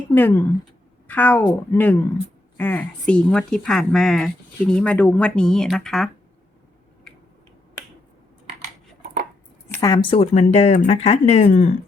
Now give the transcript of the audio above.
1เข้า1 4งวดที่ผ่านมา ทีนี้มาดูงวดนี้นะคะ3สูตรเหมือนเดิมนะคะ1